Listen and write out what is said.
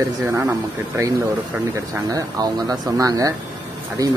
தெரிஞ்சதுன்னா நமக்கு ட்ரெயினில் ஒரு ஃப்ரெண்டு கிடைச்சாங்க. அவங்க தான் சொன்னாங்க. அதே.